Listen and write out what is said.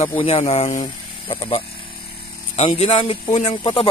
Na po niya ng pataba. Ang ginamit po niyang pataba